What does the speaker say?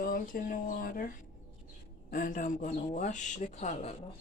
Salt in the water, and I'm gonna wash the callaloo.